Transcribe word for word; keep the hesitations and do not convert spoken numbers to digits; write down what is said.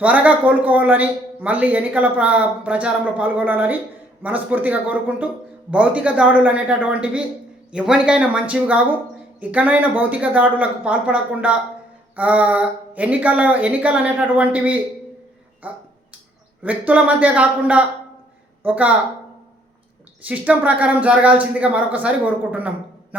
త్వరగా కోలుకోవాలని, మళ్ళీ ఎన్నికల ప్ర ప్రచారంలో పాల్గొనాలని మనస్ఫూర్తిగా కోరుకుంటూ, భౌతిక దాడులు అనేటటువంటివి ఎవరికైనా మంచివి కావు. ఇకనైనా భౌతిక దాడులకు పాల్పడకుండా ఎన్నికల ఎన్నికలు అనేటటువంటివి వ్యక్తుల మధ్య కాకుండా ఒక సిస్టమ్ ప్రకారం జరగాల్సిందిగా మరొకసారి కోరుకుంటున్నాం.